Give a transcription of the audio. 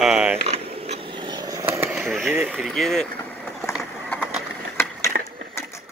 Alright. Can you get it? Can you get it?